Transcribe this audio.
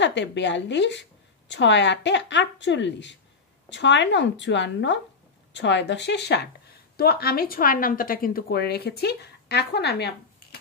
7 42, 6 8 48, 6 9 54, 6 10 60। তো আমি 6 নামতাটা কিন্তু করে রেখেছি। এখন আমি